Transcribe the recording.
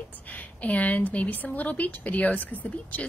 And maybe some little beach videos because the beach is